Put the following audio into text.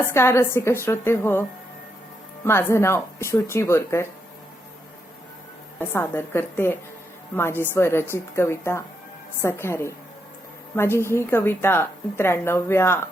नमस्कार रसिक श्रोते हो, माझं नाव शुची बोरकर. सादर करते माझी स्वरचित कविता सख्यारे. माझी ही कविता 93व्या.